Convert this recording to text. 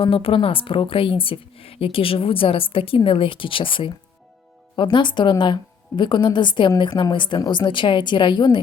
Воно про нас, про українців, які живуть зараз в такі нелегкі часи. Одна сторона, виконана з темних намистин, означає ті райони,